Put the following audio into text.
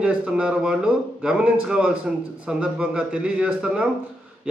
చేస్తున్నారో వాళ్ళు గమనించుకోవాల్సిన సందర్భంగా తెలియజేస్తున్నాం.